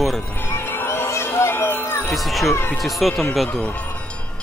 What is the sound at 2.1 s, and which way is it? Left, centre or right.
Speech, centre.